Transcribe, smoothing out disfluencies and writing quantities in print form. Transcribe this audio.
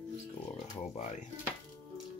Just go over the whole body.